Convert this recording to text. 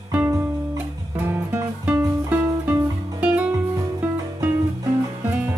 (no speech)